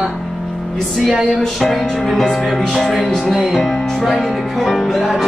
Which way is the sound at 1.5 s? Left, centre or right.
Centre.